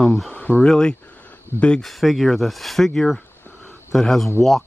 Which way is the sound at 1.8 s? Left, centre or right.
Centre.